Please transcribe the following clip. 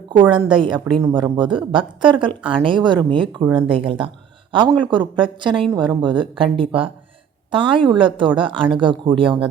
குழந்தை அப்படின்னு வரும்போது பக்தர்கள் அனைவருமே குழந்தைகள் தான். அவங்களுக்கு ஒரு பிரச்சனைன்னு வரும்போது கண்டிப்பாக தாய் உள்ளத்தோடு அணுகக்கூடியவங்க.